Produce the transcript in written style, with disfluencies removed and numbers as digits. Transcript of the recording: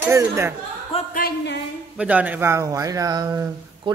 Thế để có kênh này. Bây giờ lại vào hỏi là cô.